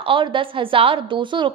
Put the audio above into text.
और 10,200।